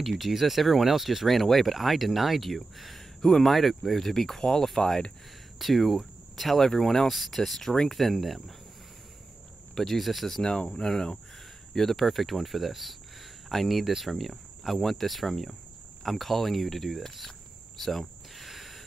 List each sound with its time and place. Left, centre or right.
0.3 s speech: centre
4.4 s speech: centre
9.8 s speech: centre
10.4 s speech: centre
17.7 s cricket: centre